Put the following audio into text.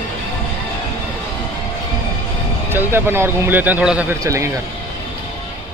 चलते हैं अपन और घूम लेते हैं थोड़ा सा, फिर चलेंगे घर।